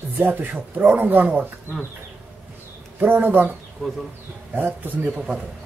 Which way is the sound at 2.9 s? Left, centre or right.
Right.